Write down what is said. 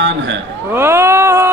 है।